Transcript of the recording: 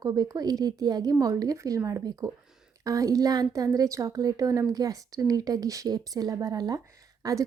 ಈ ರೀತಿಯಾಗಿ ಮೌಲ್ಡ್ಗೆ ಫಿಲ್ ಮಾಡಬೇಕು. ಇಲ್ಲ ಅಂತಂದರೆ ಚಾಕ್ಲೇಟು ನಮಗೆ ಅಷ್ಟು ನೀಟಾಗಿ ಶೇಪ್ಸ್ ಎಲ್ಲ ಬರಲ್ಲ. ಅದು.